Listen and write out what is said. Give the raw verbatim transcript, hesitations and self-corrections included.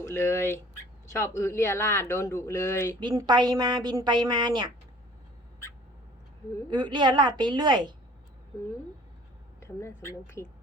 เลย ชอบอึเรี่ยราดโดนดุเลย บินไปมาบินไปมาเนี่ย หืม อึเรี่ยราดไปเรื่อย หืมทำหน้าสำนึกผิด